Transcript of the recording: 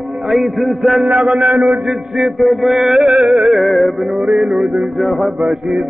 عيت نسلغنا نوجد شي طبيب نوري لود الجرح باشي.